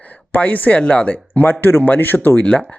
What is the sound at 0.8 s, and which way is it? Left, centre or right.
Speech, left.